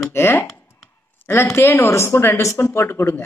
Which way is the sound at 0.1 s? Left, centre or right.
Left.